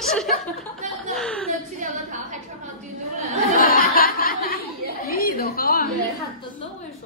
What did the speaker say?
那去掉个汤还成上丢丢了。寓意都好啊。对，他都会说。